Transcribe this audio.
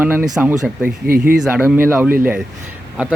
मनाने सांगू शकता की ही झाडं मी लावलेली आहेत. आता.